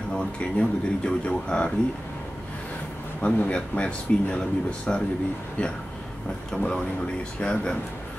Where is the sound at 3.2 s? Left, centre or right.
Left.